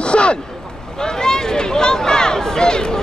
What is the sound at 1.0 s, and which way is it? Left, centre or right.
Speech, left.